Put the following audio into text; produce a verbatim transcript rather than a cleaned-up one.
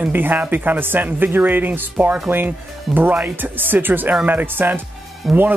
And be happy kind of scent, invigorating, sparkling, bright, citrus aromatic scent. One of